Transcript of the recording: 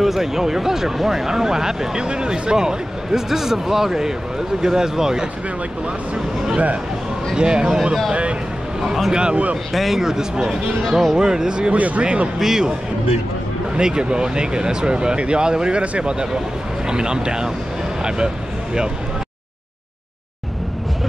It was like, yo, your vlogs are boring. I don't know what happened. He literally said bro, this is a vlog right here, bro. This is a good ass vlog. You didn't like the last two? Bet. Yeah. Coming with a bang. On God, with a banger this vlog. Bro, word. This is gonna be a banger. The field. Naked, bro. Naked. I swear, bro. Yo, Ali, what do you gotta say about that, bro? I mean, I'm down. I bet. Yo.